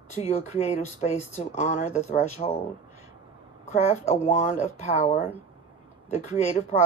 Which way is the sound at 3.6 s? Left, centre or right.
Left.